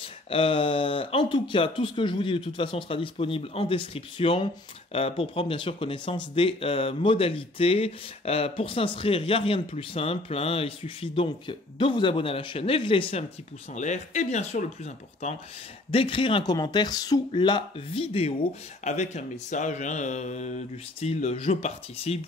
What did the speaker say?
En tout cas, tout ce que je vous dis de toute façon sera disponible en description pour prendre bien sûr connaissance des modalités. Pour s'inscrire, il n'y a rien de plus simple, hein. Il suffit donc de vous abonner à la chaîne et de laisser un petit pouce en l'air. Et bien sûr, le plus important, d'écrire un commentaire sous la vidéo avec un message, hein, du style « je participe ».